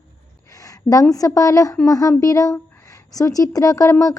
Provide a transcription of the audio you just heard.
দংশপাল মহাবীর সুচিত্রকর্ম।